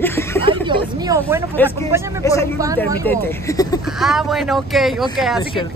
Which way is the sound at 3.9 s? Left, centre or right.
Centre.